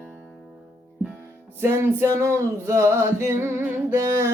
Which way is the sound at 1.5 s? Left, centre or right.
Right.